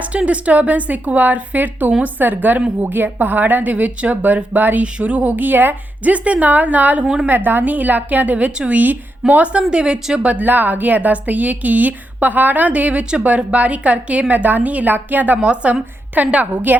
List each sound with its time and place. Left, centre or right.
0.0 s a woman's voice: right
7.0 s a woman's voice: centre
7.3 s a woman's voice: right; by 10.3 s centre
10.3 s a woman's voice: right